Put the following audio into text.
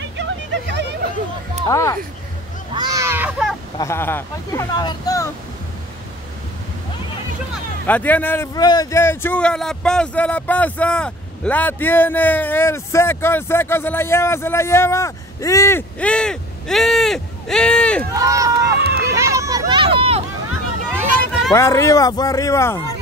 Qué bonito caímos. Ah. La tiene el Lechuga, la pasa, la pasa. La tiene el seco se la lleva, se la lleva. Y. Fue arriba, fue arriba.